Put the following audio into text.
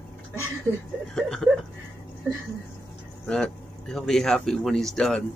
But he'll be happy when he's done.